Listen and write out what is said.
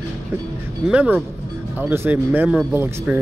Memorable. I'll just say memorable experience.